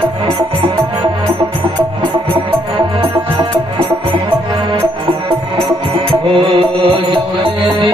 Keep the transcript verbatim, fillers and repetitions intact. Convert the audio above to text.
ओ।